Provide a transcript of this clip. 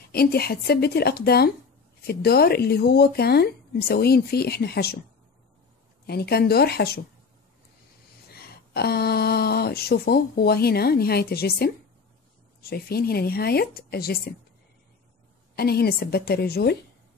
انت حتثبتي الأقدام في الدور اللي هو كان مسوين فيه إحنا حشو، يعني كان دور حشو. شوفوا هو هنا نهاية الجسم، شايفين هنا نهاية الجسم. أنا هنا ثبتت الرجول.